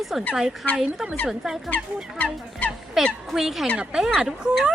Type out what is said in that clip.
สนใจใคร ไม่ต้องไปสนใจคำพูดใคร เป็ดคุยแข่งกับเป้อะทุกคน